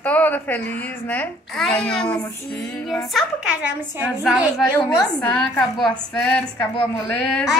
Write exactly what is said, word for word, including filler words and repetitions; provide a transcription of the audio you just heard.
Toda feliz, né? Ai, ganhou a mochila. Só por causa da mochila. As aulas vai começar, acabou as férias, acabou a moleza.